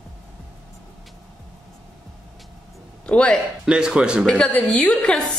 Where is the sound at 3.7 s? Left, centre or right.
Centre.